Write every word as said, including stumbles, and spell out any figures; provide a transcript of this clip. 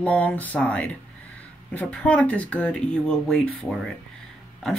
Long side. If a product is good, you will wait for it.